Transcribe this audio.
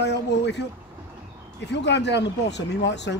Oh, well, if you're going down the bottom, you might say,